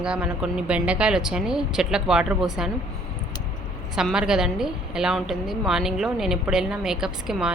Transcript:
మనకు కొన్ని బెండకాయలు వచ్చాయని చెట్లకు వాటర్ పోసాను. సమ్మర్ కదండి, ఎలా ఉంటుంది మార్నింగ్లో. నేను ఎప్పుడు వెళ్ళినా మేకప్స్కి.